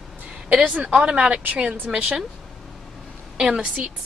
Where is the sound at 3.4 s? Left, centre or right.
Right.